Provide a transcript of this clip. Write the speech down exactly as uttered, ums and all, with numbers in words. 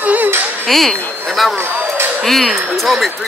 Mm. In my room. Mm. Told me three.